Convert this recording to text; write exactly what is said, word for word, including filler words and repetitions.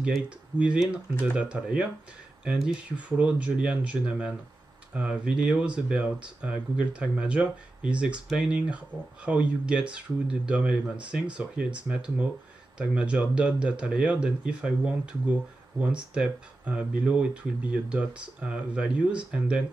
Within the data layer. And if you follow Julian Juenemann uh, videos about uh, Google Tag Manager, he's explaining how, how you get through the D O M element thing. So here it's Matomo Tag Manager dot data layer. Then if I want to go one step uh, below, it will be a dot uh, values, and then